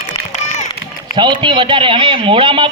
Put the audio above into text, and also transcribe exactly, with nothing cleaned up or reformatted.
સૌથી વધારે અમે મૂળામાં.